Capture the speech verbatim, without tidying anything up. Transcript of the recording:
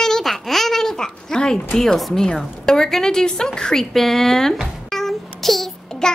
I need that, and I need that. Ay, Dios mío. So we're gonna do some creeping. Keys.